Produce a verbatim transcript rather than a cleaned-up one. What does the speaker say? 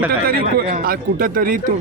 कुठंतरी कुठंतरी.